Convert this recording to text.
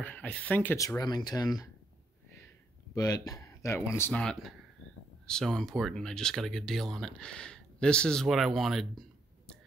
I think it's Remington, but that one's not so important. I just got a good deal on it. This is what I wanted.